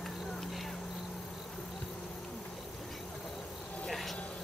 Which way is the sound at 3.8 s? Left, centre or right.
Centre.